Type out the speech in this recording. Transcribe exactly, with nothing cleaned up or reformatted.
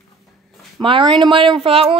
My random item for that one.